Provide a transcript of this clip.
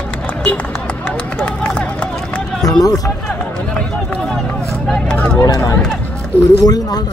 Run out. ഒരു ബോളിൽ 4.